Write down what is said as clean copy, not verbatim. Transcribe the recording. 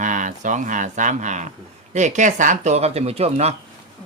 5 2 5 3 5เลขแค่3ตัวครับท่านผู้ชมเนาะ